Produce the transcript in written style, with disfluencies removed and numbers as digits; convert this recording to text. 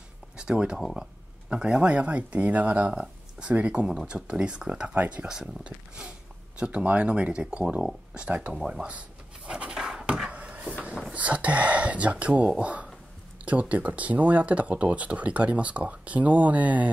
しておいた方が、なんかやばいやばいって言いながら滑り込むのちょっとリスクが高い気がするので、ちょっと前のめりで行動したいと思います。さて、じゃあ今日っていうか昨日やってたことをちょっと振り返りますか。昨日ね、